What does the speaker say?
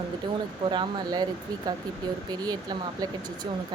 வந்துட்டு உனக்கு பொறாம இல்லை ரித்விகாக்கு இப்படி ஒரு பெரிய இடத்துல மாப்பிள்ளை கிடச்சிச்சு, உனக்கு.